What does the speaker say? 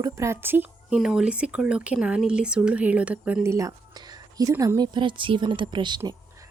ನೋಡು ಪ್ರಾಚಿ, ನಿನ್ನ ಒಲಿಸಿಕೊಳ್ಳೋಕೆ ನಾನಿಲ್ಲಿ ಸುಳ್ಳು ಹೇಳೋದಕ್ಕೆ ಬಂದಿಲ್ಲ. ಇದು ನಮ್ಮಿಬ್ಬರ ಜೀವನದ ಪ್ರಶ್ನೆ.